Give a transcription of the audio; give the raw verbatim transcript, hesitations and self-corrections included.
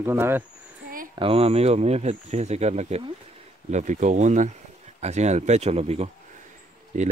Una vez Sí. A un amigo mío, fíjese, Carla, que lo picó una, así en el pecho lo picó. Y le